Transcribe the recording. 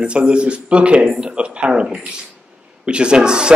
And so there's this bookend of parables, which is then